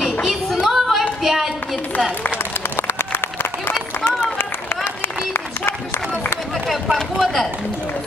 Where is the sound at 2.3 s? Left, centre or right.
Left.